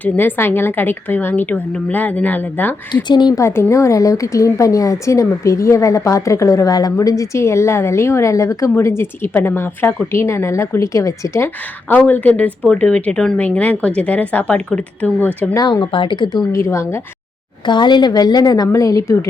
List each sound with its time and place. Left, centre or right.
0.0 s a woman's voice: left
2.9 s a woman's voice: left
3.3 s a woman's voice: left
8.7 s a woman's voice: left
11.9 s a woman's voice: left
13.4 s a woman's voice: left
15.5 s a woman's voice: left
16.5 s a woman's voice: left
17.7 s a woman's voice: left
18.7 s a woman's voice: left